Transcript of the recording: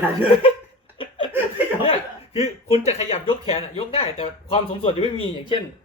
เนี่ยคือคุณจะขยับยกแขนอะยกได้แต่ความสมส่วนจะไม่มีอย่างเช่น